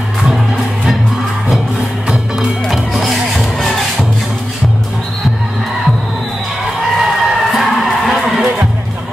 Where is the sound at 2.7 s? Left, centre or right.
Centre.